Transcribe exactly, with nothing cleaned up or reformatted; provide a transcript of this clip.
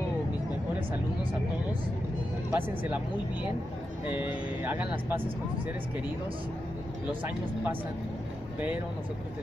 Mis mejores saludos a todos. Pásensela muy bien, eh, hagan las paces con sus seres queridos. Los años pasan, pero nosotros.